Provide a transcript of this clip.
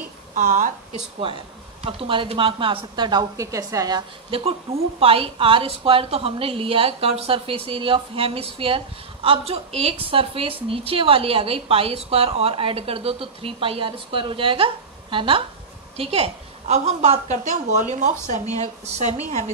R square. अब तुम्हारे दिमाग में आ सकता है डाउट के कैसे आया। देखो 2 पाई are square तो हमने लिया है curve surface area of hemisphere. अब जो एक सरफेस नीचे वाली आ गई, पाई स्क्वायर और ऐड कर दो तो 3 पाई are square हो जाएगा, है ना, ठीक है। अब हम बात करते हैं volume of semi.